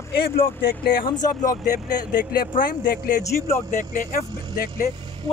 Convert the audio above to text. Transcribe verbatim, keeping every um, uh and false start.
ए block देख ले, Hamza block देख ले देख ले प्राइम देख ले, जी ब्लॉक देख ले, एफ देख ले।